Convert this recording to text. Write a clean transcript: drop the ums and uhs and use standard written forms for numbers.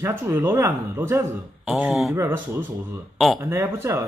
前住的老院子、老宅子，去里边给收拾收拾。哦，那也不在了。